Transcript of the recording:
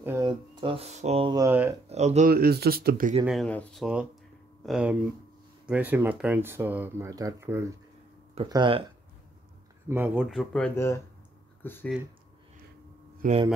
That's all I, although it's just the beginning, I saw. Basically my parents or my dad will prepare my wardrobe right there, you can see. And then